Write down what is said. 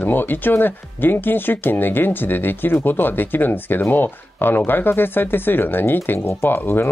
ども、一応ね、現金出金ね、現地でできることはできるんですけども、外貨決済手数料ね、2.5% 上